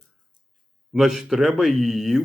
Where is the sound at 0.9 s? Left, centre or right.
Centre.